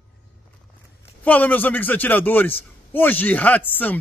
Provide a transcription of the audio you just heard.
Fala, meus amigos atiradores! Hoje, Hatsan